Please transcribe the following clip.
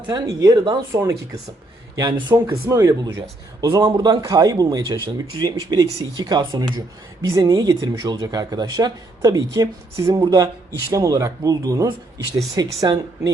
Yarıdan sonraki kısım. Yani son kısmı öyle bulacağız. O zaman buradan K'yı bulmaya çalışalım. 371 eksi 2K sonucu bize neyi getirmiş olacak arkadaşlar? Tabii ki sizin burada işlem olarak bulduğunuz işte 80 ne?